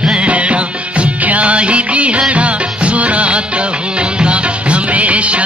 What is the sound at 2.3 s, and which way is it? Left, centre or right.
Music, right.